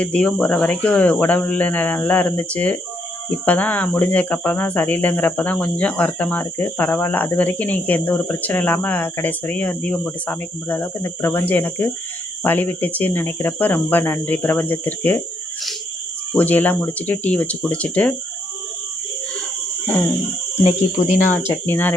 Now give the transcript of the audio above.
தீபம் போடுற வரைக்கும் உடம்புல நல்லா இருந்துச்சு. இப்போ தான் முடிஞ்சதுக்கப்புறம் தான் சரியில்லைங்கிறப்ப தான் கொஞ்சம் வருத்தமாக இருக்குது. பரவாயில்ல, அது வரைக்கும் நீங்கள் எந்த ஒரு பிரச்சனை இல்லாமல் கடைசி வரையும் தீபம் போட்டு சாமி கும்பிட்ற அளவுக்கு இந்த பிரபஞ்சம் எனக்கு வழி விட்டுச்சுன்னு நினைக்கிறப்ப ரொம்ப நன்றி பிரபஞ்சத்திற்கு. பூஜையெல்லாம் முடிச்சுட்டு டீ வச்சு குடிச்சிட்டு இன்றைக்கி புதினா சட்னி தான்.